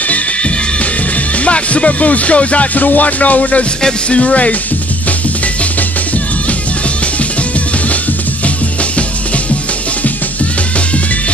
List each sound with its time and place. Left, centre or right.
1.4 s music: left